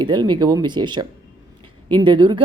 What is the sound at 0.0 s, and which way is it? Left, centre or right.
Speech, centre.